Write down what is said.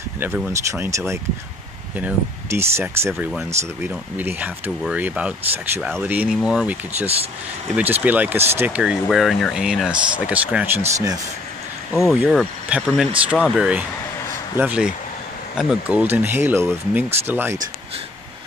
And everyone's trying to, like, you know, desex everyone so that we don't really have to worry about sexuality anymore. We could just, it would just be like a sticker you wear in your anus, like a scratch and sniff. Oh, you're a peppermint strawberry. Lovely. I'm a golden halo of minx delight.